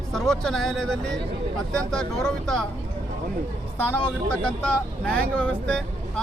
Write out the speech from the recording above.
ಸರ್ವೋಚ್ಚ ನ್ಯಾಯಾಲಯದಲ್ಲಿ ಅತ್ಯಂತ ಗೌರವಿತ ಸ್ಥಾನವಾಗಿರ್ತಕ್ಕಂಥ ನ್ಯಾಯಾಂಗ ವ್ಯವಸ್ಥೆ.